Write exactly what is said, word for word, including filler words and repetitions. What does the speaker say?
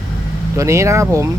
ตัวนี้นะครับผม